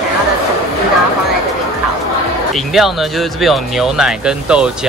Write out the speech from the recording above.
想要的吐司，然后放在这边烤。饮料呢，就是这边有牛奶跟豆浆。